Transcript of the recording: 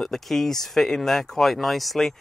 The keys fit in there quite nicely.